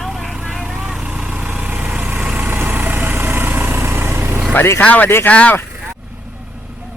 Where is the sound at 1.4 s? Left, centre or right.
Right.